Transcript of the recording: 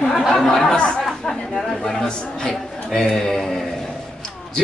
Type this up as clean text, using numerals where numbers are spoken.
これもあります。これもあります。はい。